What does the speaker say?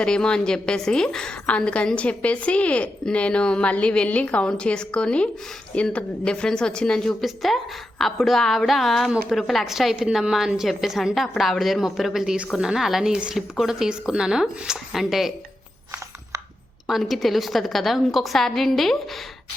ఏమో అని చెప్పేసి, అందుకని చెప్పేసి నేను మళ్ళీ వెళ్ళి కౌంట్ చేసుకొని ఇంత డిఫరెన్స్ వచ్చిందని చూపిస్తే అప్పుడు ఆవిడ 30 రూపాయలు ఎక్స్ట్రా అయిపోయిందమ్మా అని చెప్పేసి అంటే అప్పుడు ఆవిడ దగ్గర 30 రూపాయలు తీసుకున్నాను. అలానే ఈ స్లిప్ కూడా తీసుకున్నాను, అంటే మనకి తెలుస్తుంది కదా. ఇంకొకసారి నుండి.